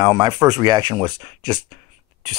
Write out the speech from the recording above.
Now, my first reaction was just to